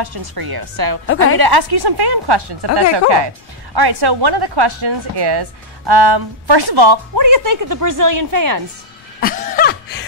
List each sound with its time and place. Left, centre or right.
0.0 s a woman's voice: right
1.0 s a woman's voice: left
1.4 s a woman's voice: right
9.2 s chuckle: centre